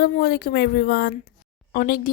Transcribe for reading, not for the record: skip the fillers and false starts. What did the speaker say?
আসসালামু আলাইকুম এভরিওয়ান। অনেক দিন।